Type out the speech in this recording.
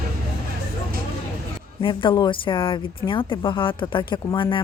Не вдалося відзняти багато, так як у мене.